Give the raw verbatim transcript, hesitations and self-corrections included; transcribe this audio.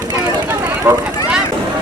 Okay.